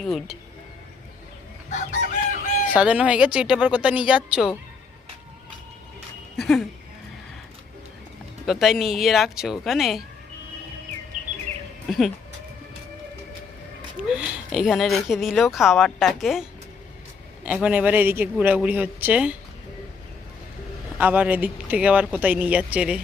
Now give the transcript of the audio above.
Good. সাজানো হয়ে গেছে। এটা আবার কোথায় নিয়ে যাচ্ছ? কোথায় নিয়ে গিয়ে রাখছো? ওখানে? এখানে রেখে দিল খাবারটাকে। এখন এবারে এদিকে ঘোরাঘুরি হচ্ছে, আবার এদিক থেকে আবার কোথায় নিয়ে যাচ্ছে রে।